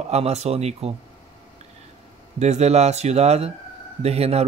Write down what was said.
Amazónico. Desde la ciudad de Genaro.